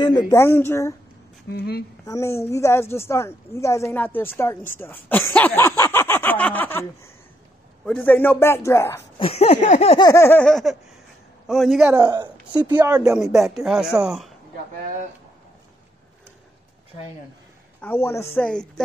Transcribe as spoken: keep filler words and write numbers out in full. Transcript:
In the danger. Mm-hmm. I mean, you guys just aren't, you guys ain't out there starting stuff. Yeah, try not to. Or just ain't no backdraft. Yeah. Oh, and you got a C P R dummy back there, I Yeah, saw. You got that. Training. I want to say